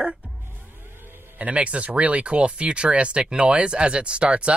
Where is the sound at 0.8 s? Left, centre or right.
Right.